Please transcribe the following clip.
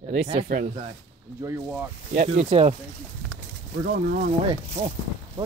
At least they're friendly. Enjoy your walk. Yep, you too. Thank you. We're going the wrong way. Oh.